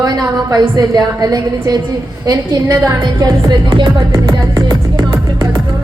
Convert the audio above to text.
Join ആവാൻ പൈസ ഇല്ല, അല്ലെങ്കിൽ ചേച്ചി എനിക്ക് ഇന്നതാണ്, എനിക്കത് ശ്രദ്ധിക്കാൻ പറ്റുന്നില്ല, അത് ചേച്ചിക്ക് മാത്രമേ പറ്റുള്ളൂ.